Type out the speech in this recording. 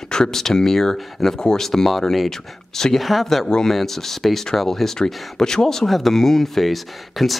trips to Mir, and of course the modern age. So you have that romance of space travel history, but you also have the moon phase.